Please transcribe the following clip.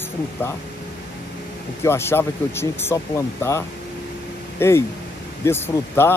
Desfrutar, porque eu achava que eu tinha que só plantar. Ei, desfrutar.